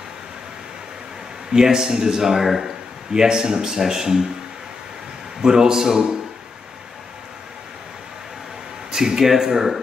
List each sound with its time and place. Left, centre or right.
1.5 s speech: centre
3.1 s speech: right
5.4 s speech: right
8.9 s speech: right
9.2 s speech: centre